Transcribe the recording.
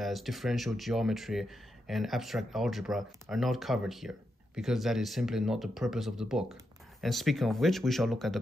As differential geometry and abstract algebra are not covered here, because that is simply not the purpose of the book. And speaking of which, we shall look at the